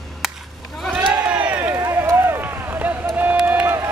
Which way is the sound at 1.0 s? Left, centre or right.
Centre.